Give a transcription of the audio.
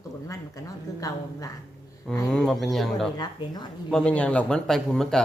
โตนมันมันก็นอนคือเก่ามันว่า บ่เป็นหยังดอก บ่ได้หลับได้นอนอีหลี บ่เป็นหยังดอกมันไปพุ่นมันก็